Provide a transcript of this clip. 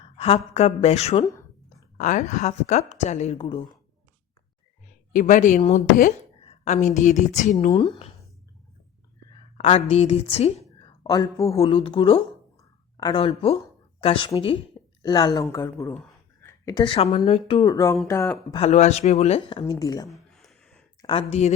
Half cup বেসন আর half cup চালের গুঁড়ো। এবার এর মধ্যে আমি দিয়ে দিচ্ছি নুন, আর দিয়ে দিচ্ছি অল্প হলুদ গুঁড়ো আর অল্প কাশ্মীরি লাল লঙ্কার গুঁড়ো। এটা সামান্য একটু রঙটা ভালো আসবে বলে আমি দিলাম। আর দিয়ে